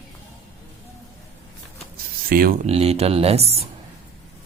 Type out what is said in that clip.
Few, little, less.